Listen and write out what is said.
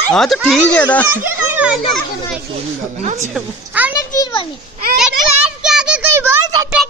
हाँ तो ठीक है ना। हमने तीन बोलनी। के आगे कोई बोल सकता है?